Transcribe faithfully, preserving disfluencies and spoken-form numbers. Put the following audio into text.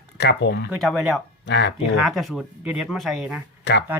ครับผม คือจับไว้แล้ว อ่าปู ที่หาแต่สูตรเด็ดๆมาใส่นะ ครับ